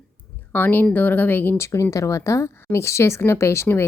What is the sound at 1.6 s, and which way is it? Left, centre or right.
A woman's voice, left.